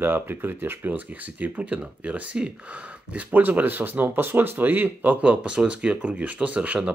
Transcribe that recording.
Для прикрытия шпионских сетей Путина и России использовались в основном посольства и околопосольские округи, что совершенно